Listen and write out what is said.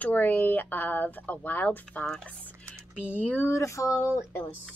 Story of a wild fox. Beautiful.